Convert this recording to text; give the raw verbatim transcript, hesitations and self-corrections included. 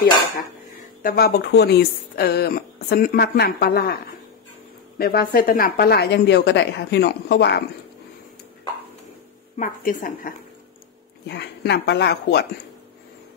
ปรี้ยวค่ะ แต่ว่าบักถั่วนี่เอ่อฉันมักน้ำปลาร้า แบบว่าใส่แต่น้ำปลาร้าอย่างเดียวก็ได้ค่ะพี่น้องเพราะว่า มักจังซั่นค่ะ นี่ค่ะน้ำปลาร้าขวด